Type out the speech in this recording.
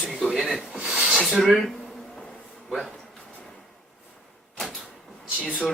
비교. 얘는 지수를 뭐야? 지수.